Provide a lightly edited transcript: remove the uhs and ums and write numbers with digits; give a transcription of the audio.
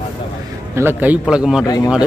நல்லா கை பழக்க மாட்டிருக்கு மாடு.